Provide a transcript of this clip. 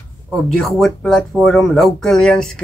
Op die groot platform Local.